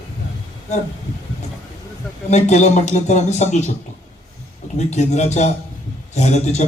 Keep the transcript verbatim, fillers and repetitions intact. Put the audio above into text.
तर केंद्र सरकारने केलं म्हटलं तर आम्ही समजू शकतो. तुम्ही केंद्राच्या जाहिरातीच्या.